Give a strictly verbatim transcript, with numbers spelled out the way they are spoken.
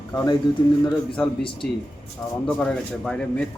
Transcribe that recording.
কারণ এই দুই তিন দিন ধরে বিশাল বৃষ্টি আর অন্ধকার হয়ে গেছে, বাইরে মেঘ।